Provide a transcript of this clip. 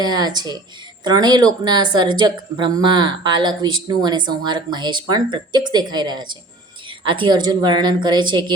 રહ્યા છે. ત્રણેય લોકના સર્જક બ્રહ્મા, પાલક વિષ્ણુ અને સંહારક મહેશ પણ પ્રત્યક્ષ દેખાઈ રહ્યા છે. આથી અર્જુન વર્ણન કરે છે કે.